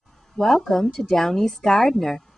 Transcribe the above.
Welcome to Downeast Gardener.